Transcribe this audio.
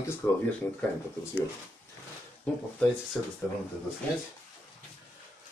Сказал, верхняя ткань, которая сверху. Ну, попытайтесь с этой стороны тогда снять.